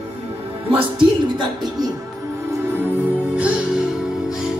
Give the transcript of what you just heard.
You must deal with that being.